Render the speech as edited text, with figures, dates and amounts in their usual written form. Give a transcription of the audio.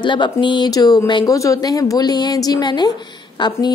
मतलब अपनी जो मैंगोज होते हैं वो लिए हैं जी मैंने अपनी।